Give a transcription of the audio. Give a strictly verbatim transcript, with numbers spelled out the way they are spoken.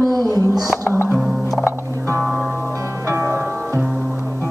A storm.